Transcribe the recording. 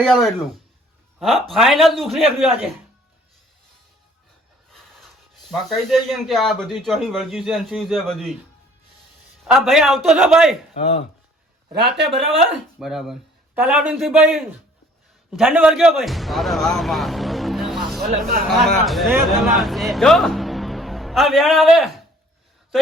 આલો એટલું. હા, ફાઇનલ દુઃખ નીકળ્યું આજે. માં કહી દઈએ ને કે આ બધું ચોહી વળગ્યું છે અને શું છે બધું. આ ભાઈ આવતો હતો ભાઈ. હા. રાતે, બરાબર? બરાબર. તલાવડીથી ભાઈ ઝંડ વર્ગ્યો ભાઈ. અરે વાહ માં. જો આ વેણ આવે.